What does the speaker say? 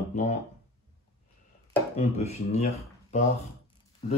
Maintenant, on peut finir par le